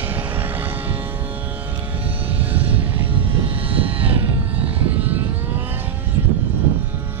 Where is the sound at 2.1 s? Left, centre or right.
Centre.